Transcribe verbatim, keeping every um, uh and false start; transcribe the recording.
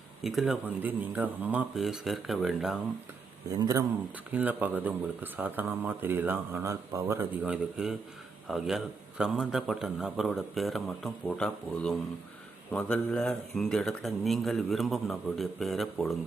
இதில் வந்து நீங்கள் அம்மா பேர் சேர்க்க வேண்டாம். எந்திரம் ஸ்க்ரீனில் பார்க்கறது உங்களுக்கு சாதாரணமாக தெரியலாம், ஆனால் பவர் அதிகம் இதுக்கு. ஆகையால் சம்மந்தப்பட்ட நபரோட பேரை மட்டும் போட்டால் போதும். முதல்ல இந்த இடத்துல நீங்கள் விரும்பும் நபருடைய பேரை போடுங்க.